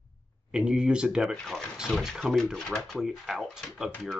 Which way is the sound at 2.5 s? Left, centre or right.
Centre.